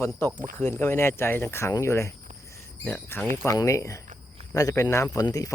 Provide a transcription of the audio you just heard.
ฝนตกเมื่อคืนก็ไม่แน่ใจยังขังอยู่เลย เนี่ยขังอยู่ฝั่งนี้ น่าจะเป็นน้ำฝนที่